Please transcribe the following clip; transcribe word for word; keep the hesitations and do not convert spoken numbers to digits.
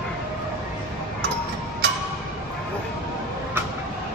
(no speech)